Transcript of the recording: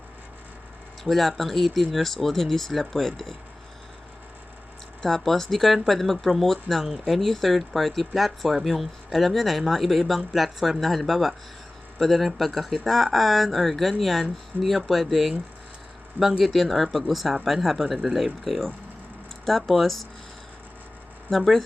Wala pang 18 years old, hindi sila pwede. Tapos, di ka rin pwede mag-promote ng any third-party platform. Yung, alam niyo na, yung mga iba-ibang platform na halimbawa, pwede rin pagkakitaan or ganyan, hindi nyo pwedeng banggitin or pag-usapan habang nagla-live kayo. Tapos, number